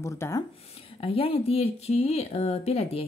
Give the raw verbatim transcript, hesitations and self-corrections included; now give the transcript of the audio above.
Burada. Yəni deyir ki, belə deyək.